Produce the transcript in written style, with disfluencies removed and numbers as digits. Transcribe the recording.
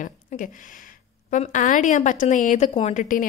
Okay, അപ്പം add ചെയ്യാൻ പറ്റുന്ന ഏത് ക്വാണ്ടിറ്റീനെ.